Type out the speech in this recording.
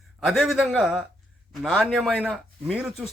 అదేవిధంగా నాణ్యమైన మీరు.